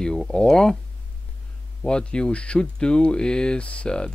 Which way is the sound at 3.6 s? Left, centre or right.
Left.